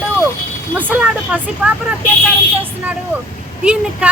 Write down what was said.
ముసలాడు పసిపాపను అత్యాచారం చేస్తున్నాడు. దీన్ని.